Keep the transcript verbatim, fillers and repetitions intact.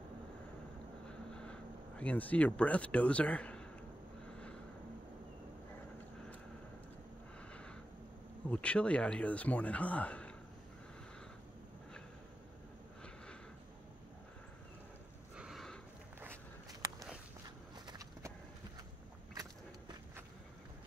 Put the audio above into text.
I can see your breath, Dozer. A little chilly out here this morning, huh?